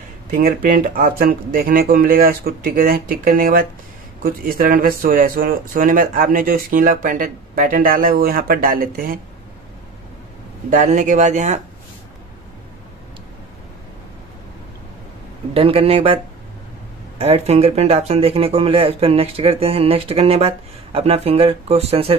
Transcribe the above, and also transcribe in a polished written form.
Fingerprint option देखने को मिलेगा, इसको टिक करते हैं। टिक करने के बाद कुछ इस तरह का इंटरफेस हो जाए। सोने के बाद आपने जो screen lock pattern डाला है वो यहाँ पर डाल लेते हैं। डालने के बाद यहाँ डन करने के बाद add fingerprint option देखने को मिलेगा, इस पर नेक्स्ट करते हैं। नेक्स्ट करने के बाद अपना फिंगर को सेंसर।